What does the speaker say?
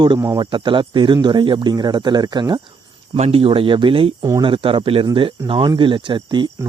ஈரோடு மாவட்டத்தில் பெருந்துறை அப்படிங்கிற இடத்துல இருக்குங்க. வண்டியுடைய விலை ஓனர் தரப்பிலிருந்து 4,00,000.